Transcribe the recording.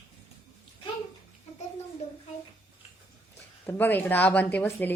तर बघा इकडं आबान ते बसलेले.